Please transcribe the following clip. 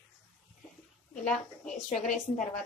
ఇలా షుగర్ వేసిన తర్వాత.